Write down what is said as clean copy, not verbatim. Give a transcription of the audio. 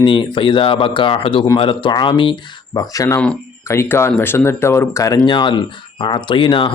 ഫൈദാ ബക്ക അഹദുഹും അല ത്വആമി, ഭക്ഷണം കഴിക്കാൻ വിശന്നിട്ടവർ കരഞ്ഞാൽ അഅതൈനാ.